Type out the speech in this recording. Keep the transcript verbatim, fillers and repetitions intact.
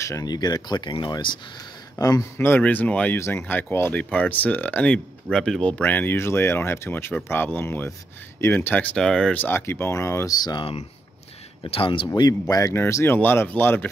You get a clicking noise. Um, another reason why using high quality parts, uh, any reputable brand, usually I don't have too much of a problem with even Textars, Akebonos, um, tons, Wagners, you know, a lot of, lot of different.